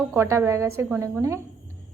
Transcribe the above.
কটা ব্যাগ আছে গুনে গুনে।